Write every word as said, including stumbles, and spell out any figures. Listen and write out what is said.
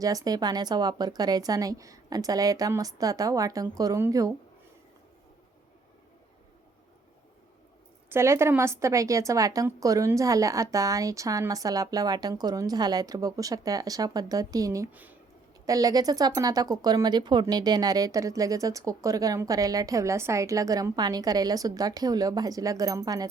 जास्त पाण्याचा वापर करायचा नाही. आणि चला आता मस्त आता वाटण करून घेऊ. चला तर मस्तपैकी याचं वाटण करून झालं आता आणि छान मसाला आपला वाटण करून झाला आहे. तर बघू शकता अशा पद्धतीने. तर लगेचच आपण आता कुकरमध्ये फोडणी देणार आहे. तर लगेचच कुकर गरम करायला ठेवला, साईडला गरम पाणी करायला सुद्धा ठेवलं. भाजीला गरम पाण्याचा.